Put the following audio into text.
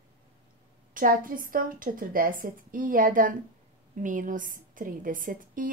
441 minus 31.